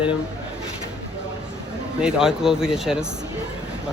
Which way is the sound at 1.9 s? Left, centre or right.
Centre.